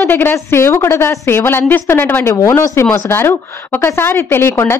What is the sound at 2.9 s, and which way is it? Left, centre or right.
A woman's voice, left.